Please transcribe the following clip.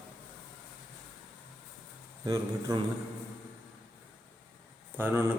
இது ஒரு பெட்ரூமு. 11.